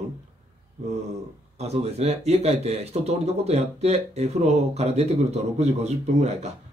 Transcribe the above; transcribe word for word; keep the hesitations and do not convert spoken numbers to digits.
うん、あ、そうですね。家帰って一通りのことやって、え風呂から出てくるとろくじごじゅっぷんぐらいか。